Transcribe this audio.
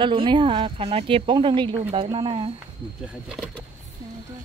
Luôn này khả năng chia bóng trong đi luôn đấy nó nè.